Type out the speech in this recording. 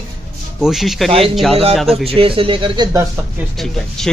कोशिश करिए ज़्यादा से ज़्यादा विजिट 6 से लेकर के 10 तक के, ठीक है। 6।